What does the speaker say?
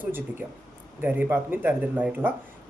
സൂചിപ്പിക്കാം. ഗരീബ് ആദ്മി ദരിദ്രനായിട്ടുള്ള.